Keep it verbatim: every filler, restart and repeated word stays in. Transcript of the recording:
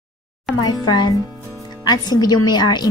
My friend, I think you may are.